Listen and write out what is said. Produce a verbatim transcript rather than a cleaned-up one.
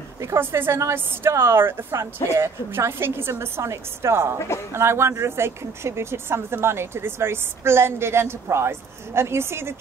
Because there's a nice star at the front here, which I think is a Masonic star, and I wonder if they contributed some of the money to this very splendid enterprise. Um, you see the